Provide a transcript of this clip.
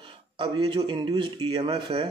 अब ये जो इंड्यूस्ड EMF है।